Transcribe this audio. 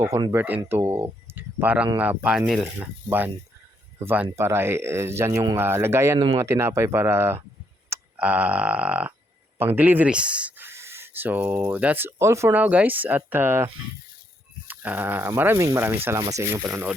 Convert into parang panel na van para dyan yung lagayan ng mga tinapay para pang deliveries. So that's all for now, guys, at maraming maraming salamat sa inyong panonood.